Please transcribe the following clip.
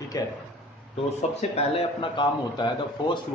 ठीक है, तो सबसे पहले अपना काम होता है the first.